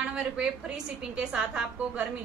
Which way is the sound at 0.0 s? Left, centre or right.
Centre.